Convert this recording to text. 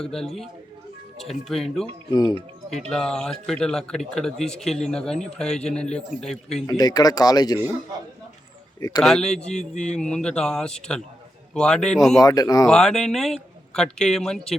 తగిలి చనిపోయిండు. ఇట్లా హాస్పిటల్ అక్కడిక్కడ తీసుకెళ్ళినా కానీ ప్రయోజనం లేకుండా అయిపోయింది. అంటే ఇక్కడ కాలేజీలు ఇక్కడ కాలేజీది ముందట హాస్టల్ వాడేనే కట్కేయమని.